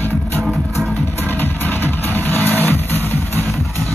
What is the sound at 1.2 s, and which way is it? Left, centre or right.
Music, left.